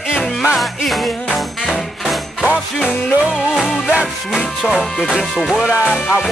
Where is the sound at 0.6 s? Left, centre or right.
Centre.